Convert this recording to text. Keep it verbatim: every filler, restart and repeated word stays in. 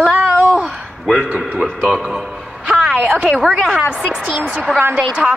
Hello? Welcome to El Taco. Hi, okay, we're gonna have sixteen Super Grande tacos.